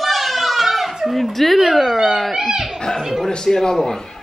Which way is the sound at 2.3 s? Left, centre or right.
Centre.